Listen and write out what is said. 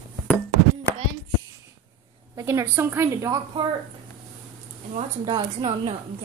And the bench. Like in some kind of dog park. And watch some dogs. No, I'm kidding.